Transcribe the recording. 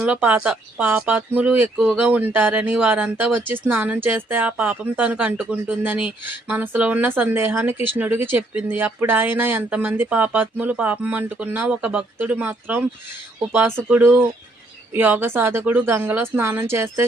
పాపాత్ములు ఎక్కువగా ఉంటారని, వారంతా వచ్చి స్నానం చేస్తే ఆ పాపం తనకు అంటుకుంటుందని మనసులో ఉన్న సందేహాన్ని కృష్ణుడికి చెప్పింది. అప్పుడు ఆయన ఎంతమంది పాపాత్ములు పాపం అంటుకున్నా ఒక భక్తుడు మాత్రం, ఉపాసకుడు, యోగ సాధకుడు గంగలో స్నానం చేస్తే.